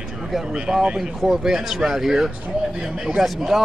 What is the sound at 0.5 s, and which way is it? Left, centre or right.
A man's voice, right.